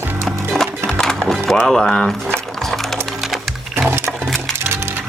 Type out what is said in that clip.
Упала.